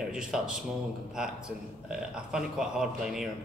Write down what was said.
It just felt small and compact, and I find it quite hard playing here.